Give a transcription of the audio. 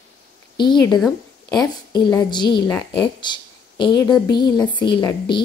E ಇಡതും F ಇಲ್ಲ G ಇಲ್ಲ H, എയുടെ B ಇಲ್ಲ C ಇಲ್ಲ D.